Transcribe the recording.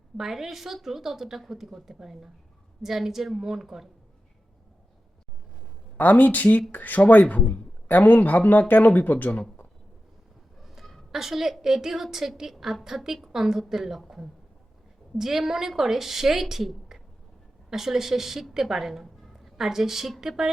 বাইরের শত্রু ততটা ক্ষতি করতে পারে না যা নিজের মন করে। আমি ঠিক, সবাই ভুল, এমন ভাবনা কেন বিপজ্জনক? আসলে এটি হচ্ছে একটি আধ্যাত্মিক অন্ধত্বের লক্ষণ। যে মনে করে সেই ঠিক, আসলে সে শিখতে পারে না, আর যে শিখতে পারে।